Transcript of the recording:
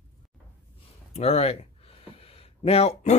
All right. Now,